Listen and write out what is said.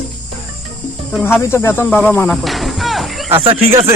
তোর ভাবি তো বেতন বাবা মানা করে। আচ্ছা, ঠিক আছে।